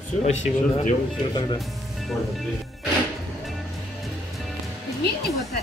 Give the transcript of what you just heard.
Спасибо, да. Сделаю. Все тогда. Пельмени вот.